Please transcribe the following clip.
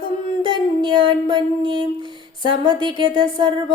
ധന്യാൻ മന്യേ സമധിഗത.